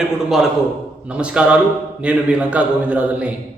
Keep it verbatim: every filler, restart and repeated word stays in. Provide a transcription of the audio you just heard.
కుటుంబాలకు నమస్కారాలు. నేను మీ లంకా గోవిందరాజుల్ని.